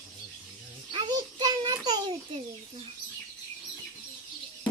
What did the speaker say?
আরেকটা মাথায় হতে।